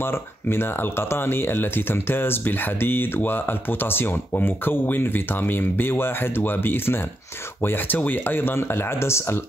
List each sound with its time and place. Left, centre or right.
0.0 s speech: left